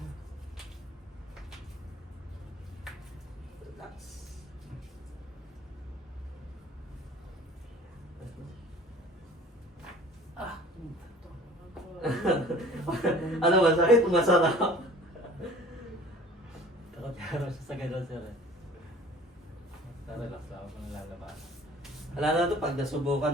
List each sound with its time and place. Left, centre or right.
12.0 s chuckle: centre
17.2 s a sound: centre
22.1 s speech: centre